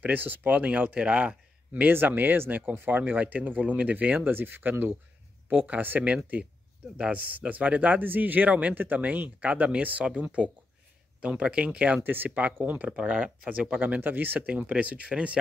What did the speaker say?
Preços podem alterar mês a mês, né, conforme vai tendo volume de vendas e ficando pouca a semente das variedades, e geralmente também cada mês sobe um pouco. Então, para quem quer antecipar a compra para fazer o pagamento à vista, tem um preço diferenciado.